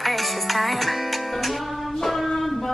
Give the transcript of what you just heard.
Precious time.